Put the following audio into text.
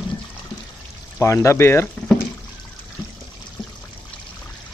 Panda bear.